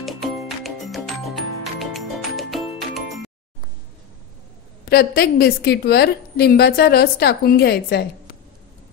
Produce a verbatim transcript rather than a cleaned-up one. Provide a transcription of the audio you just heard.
प्रत्येक बिस्किटवर लिंबाचा रस टाकून घ्यायचा आहे.